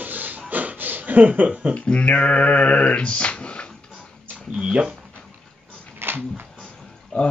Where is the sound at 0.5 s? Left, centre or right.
Right.